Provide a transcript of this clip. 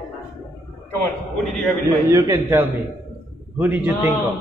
Come on, who did you have in mind? You can tell me. Who did you think of?